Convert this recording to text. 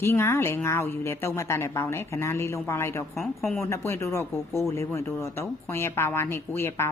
ဒီ5ကလည်း5ကိုယူတယ်3မတ်နဲ့ပေါင်းတယ်။ဂဏန်းလေးလုံးပေါင်းလိုက်တော့ခွန်ခွန်ကို2ပွင့်တိုးတော့9 9ကို4ပွင့်တိုးတော့3ခွန်ရဲ့ပါဝါ2 9ရဲ့ပါ